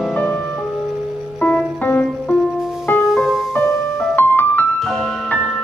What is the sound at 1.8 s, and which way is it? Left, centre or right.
Music, left.